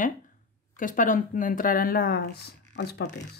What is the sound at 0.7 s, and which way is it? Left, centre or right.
Speech, left.